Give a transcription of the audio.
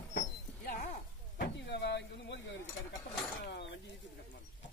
வண்டி இங்க வந்து மோதி கஷ்டமா, வண்டி இழுக்கிறது கஷ்டமா இருக்கு.